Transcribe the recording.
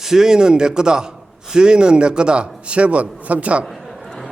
수영이는 내 거다. 수영이는 내 거다. 세 번 삼창.